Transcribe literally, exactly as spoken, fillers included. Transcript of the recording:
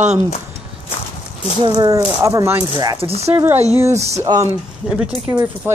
Um, the server Upper Minecraft. It's a server I use um, in particular for playing.